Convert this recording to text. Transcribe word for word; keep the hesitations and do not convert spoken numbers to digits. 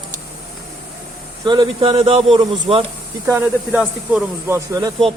Şöyle bir tane daha borumuz var. Bir tane de plastik borumuz var şöyle. Top.